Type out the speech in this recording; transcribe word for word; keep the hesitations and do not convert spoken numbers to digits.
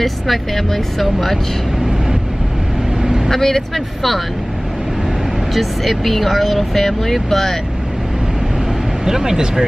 Missed my family so much. I mean, it's been fun, just it being our little family, but They don't make this very